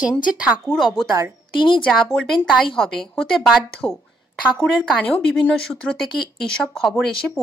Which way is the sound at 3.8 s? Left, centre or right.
Left.